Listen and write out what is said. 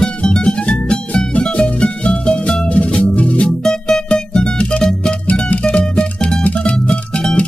(no speech)